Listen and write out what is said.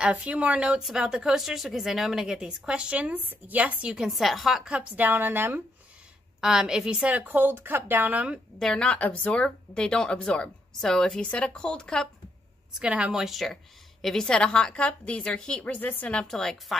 A few more notes about the coasters because I know I'm going to get these questions. Yes, you can set hot cups down on them. If you set a cold cup down on them, they're not absorbed. They don't absorb. So if you set a cold cup, it's going to have moisture. If you set a hot cup, these are heat resistant up to like